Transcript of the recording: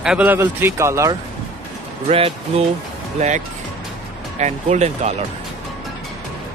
Available three color: red, blue, black and golden color.